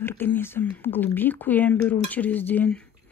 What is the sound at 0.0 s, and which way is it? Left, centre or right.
Speech, centre.